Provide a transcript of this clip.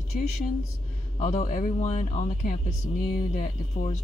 Institutions. Although everyone on the campus knew that the Fords.